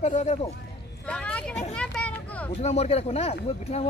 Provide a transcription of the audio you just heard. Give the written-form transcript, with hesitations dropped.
दबा के रखो, दबा के रखना है पैरों को, घुटना मोड़ के रखो ना, घुटना।